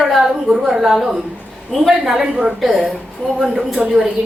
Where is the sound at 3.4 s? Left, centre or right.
Centre.